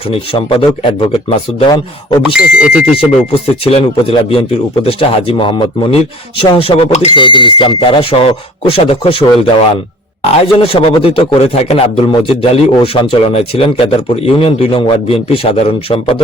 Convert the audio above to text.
সাংগঠনিক সম্পাদক অ্যাডভোকেট মাসুদ দেওয়ান ও বিশেষ অতিথি হিসেবে উপস্থিত ছিলেন উপজেলা বিএনপির উপদেষ্টা হাজী মোহাম্মদ মনির, সহসভাপতি শহীদুল ইসলাম তারা সহ কোষাধ্যক্ষ সোহেল দেওয়ান। আয়োজনে সভাপতিত্ব করে থাকেন আব্দুল মজিদ ঢালি ও সঞ্চালনায় ছিলেন কেদারপুর ইউনিয়ন ২ নং ওয়ার্ড বিএনপি সাধারণ সম্পাদক।